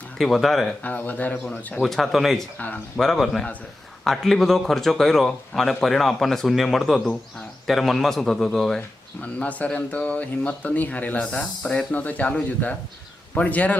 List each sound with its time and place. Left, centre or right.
0.2 s a man's voice: centre
0.8 s a man's voice: left
9.2 s speech: centre